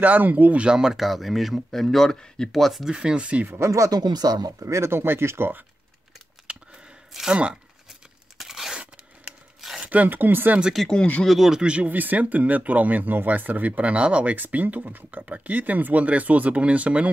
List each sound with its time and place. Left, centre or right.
0.0 s speech: right; by 0.9 s centre
0.9 s speech: centre
2.9 s speech: centre
3.2 s speech: right
3.4 s speech: right
7.1 s speech: centre
8.4 s tearing: centre
9.8 s speech: right
11.2 s speech: centre
11.6 s speech: right
11.9 s speech: right